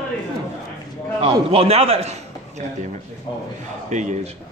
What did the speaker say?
Oh, well now that... God damn it. Hey, Gage.